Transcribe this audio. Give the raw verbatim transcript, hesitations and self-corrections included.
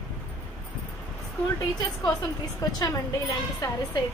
School teachers కోసం తీసుకొచ్చామండి ఇలాంటి శారీస్ అయితే.